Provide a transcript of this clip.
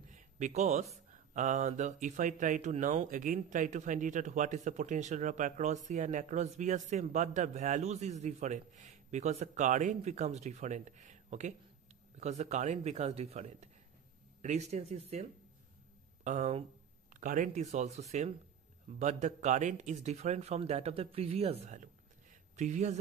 Because if I try to now again try to find it out what is the potential drop across C and across B are same, but the values is different because the current becomes different. Okay, because the current becomes different. Resistance is same, current is also same, but the current is different from that of the previous value. Previous